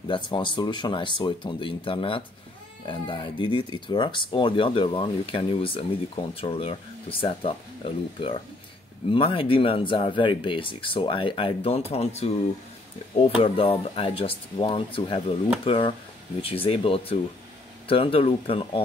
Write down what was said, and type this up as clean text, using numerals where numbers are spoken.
That's one solution. I saw it on the internet and I did it, it works. Or the other one, you can use a MIDI controller to set up a looper. My demands are very basic, so I don't want to overdub, I just want to have a looper which is able to turn the looper